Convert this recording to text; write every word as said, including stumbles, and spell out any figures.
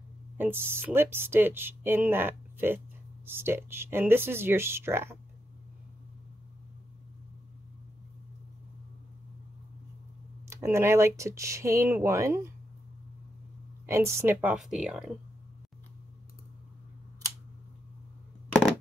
and slip stitch in that fifth stitch. And this is your strap. And then I like to chain one and snip off the yarn.